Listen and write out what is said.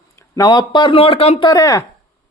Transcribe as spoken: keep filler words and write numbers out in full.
ನಾವ್ ಅಪ್ಪಾರ್ ನೋಡ್ಕೊಂತಾರೆ.